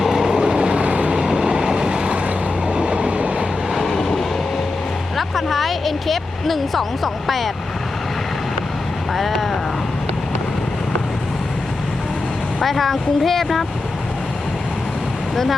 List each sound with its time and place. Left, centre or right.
0.0 s vehicle: centre
2.1 s vehicle: right
4.0 s train: centre
5.1 s speech: centre
9.1 s speech: centre
12.6 s speech: centre